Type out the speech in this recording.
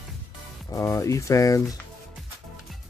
E-Fans.